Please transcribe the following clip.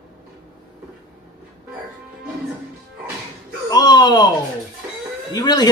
Oh! You really